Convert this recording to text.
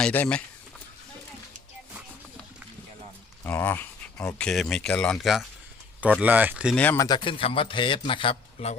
ได้ไหม อ๋อ โอเค มีแกลลอนก็ กดเลย ทีนี้มันจะขึ้นคำว่า test นะครับ เรา